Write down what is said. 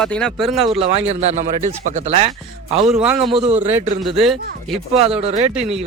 பார்த்தீங்கன்னா பெருங்காவூரில் வாங்கியிருந்தார் நம்ம ரெட்டில்ஸ் பக்கத்தில். அவர் வாங்கும் போது ஒரு ரேட் இருந்தது. இப்போ அதோட ரேட்டு இன்னைக்கு